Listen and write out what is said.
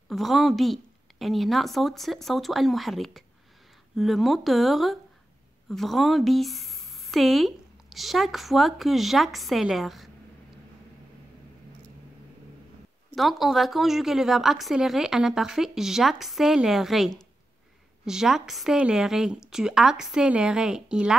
Vrombit يعني هنا صوت المحرك. Le moteur vrombissait chaque fois que j'accélère. Donc on va conjuguer le verbe accélérer à l'imparfait. J'accélérais. J'accélérais. Tu accélérais. Il.